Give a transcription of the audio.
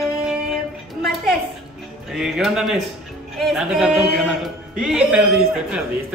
Maltés. Gran danés. Y perdiste, perdiste.